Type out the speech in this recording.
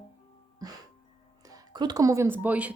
Krótko mówiąc, boi się.